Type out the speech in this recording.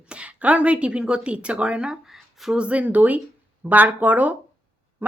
কারণ ভাই টিফিন করতে ইচ্ছা করে না, ফ্রোজেন দই বার করো।